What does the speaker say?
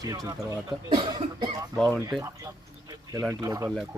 వచ్చిన తర్వాత బాగుంటే ఎలాంటి లోపాలు లేకుండా.